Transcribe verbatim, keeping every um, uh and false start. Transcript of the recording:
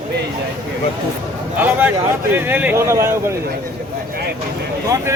હાલો ભાઈ, ચોત્રીસ. ચોત્રીસ.